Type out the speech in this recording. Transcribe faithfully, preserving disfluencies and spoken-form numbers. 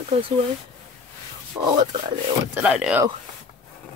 It goes away. Oh, what did I do? What did I do?